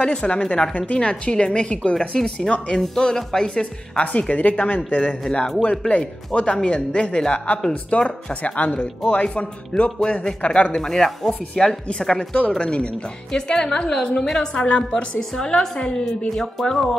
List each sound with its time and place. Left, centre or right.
0.0 s speech: left
2.0 s a woman's voice: centre
10.8 s a woman's voice: centre
12.4 s a woman's voice: left; by 14.4 s centre
14.4 s speech: left
14.9 s a woman's voice: centre